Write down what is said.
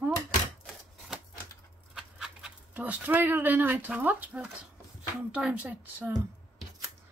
Oh. It was straighter than I thought, but sometimes it's.